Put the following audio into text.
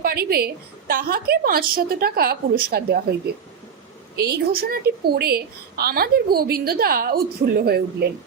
পারিবে তাহাকে 500 টাকা পুরস্কার দেওয়া হইবে। এই ঘোষণাটি পড়ে আমাদের গোবিন্দদা উৎফুল্ল হয়ে উঠলেন।